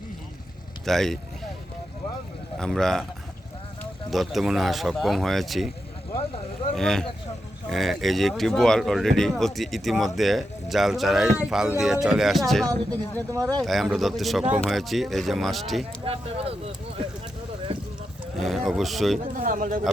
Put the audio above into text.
তাই আমরা ধরতে মনে হয় সক্ষম হয়েছি। হ্যাঁ, এই যে একটি বোয়াল অলরেডি ইতিমধ্যে জাল ছাড়াই ফাল দিয়ে চলে আসছে, তাই আমরা ধরতে সক্ষম হয়েছি এই যে মাছটি। হ্যাঁ, অবশ্যই।